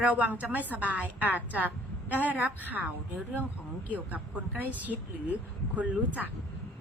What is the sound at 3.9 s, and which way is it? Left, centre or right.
A woman's voice, right.